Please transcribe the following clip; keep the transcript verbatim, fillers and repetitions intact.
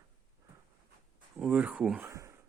Уверху.